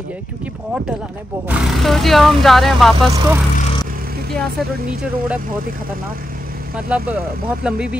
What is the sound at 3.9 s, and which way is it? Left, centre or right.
Vehicle, right.